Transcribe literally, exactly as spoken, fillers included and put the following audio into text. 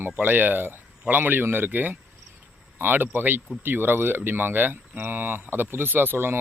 நம்ம பழைய பழமொழி ஒன்று இருக்குது, ஆடு பகை குட்டி உறவு அப்படிம்பாங்க. அதை புதுசாக சொல்லணும்.